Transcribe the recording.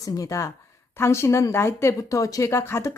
당신은 나이 때부터 죄가 가득.